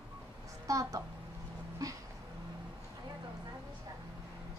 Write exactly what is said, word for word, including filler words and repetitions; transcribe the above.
スタート。ありがとうございました。